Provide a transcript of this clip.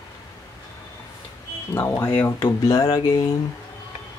Now I have to blur again.